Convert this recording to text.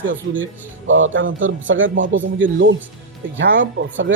असू दे, त्यानंतर सगळ्यात महत्त्वाचं म्हणजे लोन्स, ह्या सगळ्या.